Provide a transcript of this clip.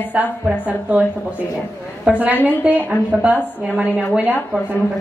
Staff por hacer todo esto posible. Personalmente, a mis papás, mi hermana y mi abuela por ser mis